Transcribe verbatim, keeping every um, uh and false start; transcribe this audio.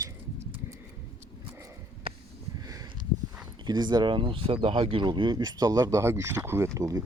Filizler aranırsa daha gür oluyor. Üst dallar daha güçlü, kuvvetli oluyor.